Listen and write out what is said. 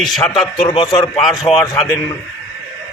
77 বছর পাশ হওয়া স্বাধীন।